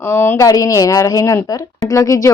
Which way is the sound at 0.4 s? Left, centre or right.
Left.